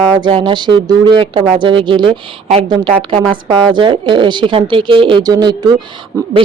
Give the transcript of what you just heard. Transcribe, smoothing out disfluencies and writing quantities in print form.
পাওয়া যায় না। সেই দূরে একটা বাজারে গেলে একদম টাটকা মাছ পাওয়া যায়, সেখান থেকে এই জন্য একটু।